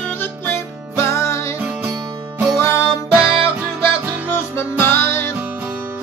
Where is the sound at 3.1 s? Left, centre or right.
Centre.